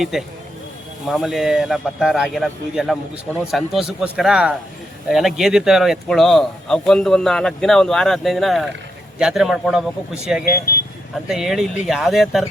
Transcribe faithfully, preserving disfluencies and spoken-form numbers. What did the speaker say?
ಐತೆ. ಮಾಮೂಲಿ ಎಲ್ಲ ಭತ್ತ, ರಾಗಿ ಎಲ್ಲ ಕುಯ್ದು ಎಲ್ಲ ಮುಗಿಸ್ಕೊಂಡು ಸಂತೋಷಕ್ಕೋಸ್ಕರ ಎಲ್ಲ ಗೇದಿರ್ತಾವೆಲ್ಲ ಎತ್ಕೊಳ್ಳೋ, ಅವಕ್ಕೊಂದು ಒಂದು ನಾಲ್ಕು ದಿನ, ಒಂದು ವಾರ, ಹದಿನೈದು ದಿನ ಜಾತ್ರೆ ಮಾಡ್ಕೊಂಡು ಹೋಗ್ಬೇಕು ಖುಷಿಯಾಗಿ ಅಂತ ಹೇಳಿ ಇಲ್ಲಿ ಯಾವುದೇ ಥರ.